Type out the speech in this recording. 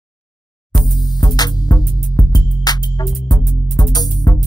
(no speech)